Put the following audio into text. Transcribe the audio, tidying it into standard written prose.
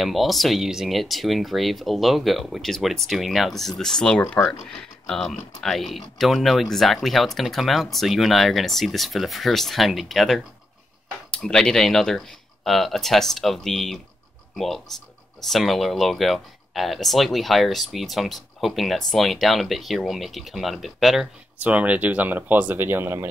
I'm also using it to engrave a logo, which is what it's doing now. This is the slower part. I don't know exactly how it's going to come out, so you and I are going to see this for the first time together. But I did another a test of the, well, similar logo at a slightly higher speed, so I'm hoping that slowing it down a bit here will make it come out a bit better. So what I'm going to do is I'm going to pause the video and then I'm going